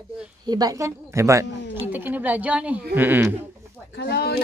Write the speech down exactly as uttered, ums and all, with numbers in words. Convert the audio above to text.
Hebat kan? Hebat. Kita kena belajar ni. Hmm. Kalau.